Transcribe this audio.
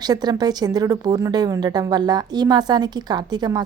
నక్షత్రంపై చంద్రుడు పూర్ణుడై ఉండటం వల్ల ఈ మాసానికి కార్తీక మాసం.